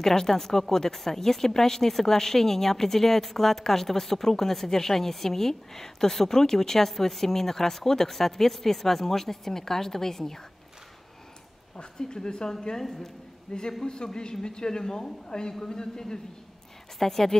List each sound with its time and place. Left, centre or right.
0.0 s a woman's voice: centre
11.7 s a woman's voice: left